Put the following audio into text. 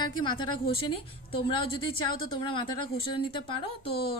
আর কি মাথাটা ঘষে নিই। তোমরাও যদি চাও তো তোমরা মাথাটা ঘষে নিতে পারো। তো।